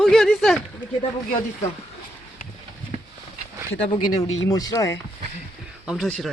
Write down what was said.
복이 어딨어? 우리 개다복이 어딨어? 개다복이는 우리 이모 싫어해. 엄청 싫어해.